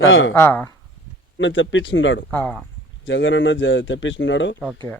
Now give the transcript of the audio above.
తెప్పించున్నాడు. జగన్ అన్న తెప్పించున్నాడు. ఓకే.